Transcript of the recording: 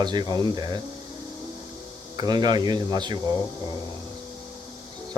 가지 가운데 건강 유념하시고.